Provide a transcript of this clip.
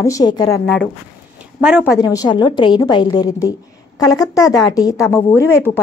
శేఖర్ అన్నాడు. మరో 10 నిమిషాల్లో ట్రైను బయలుదేరింది. కలకత్తా దాటి తమ ఊరి వైపు.